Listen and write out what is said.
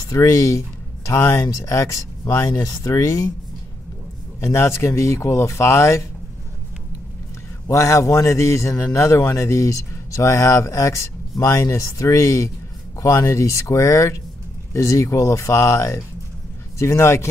3 times x minus 3, and that's going to be equal to 5. Well, I have one of these and another one of these, so I have x minus 3 quantity squared is equal to 5. So even though I can't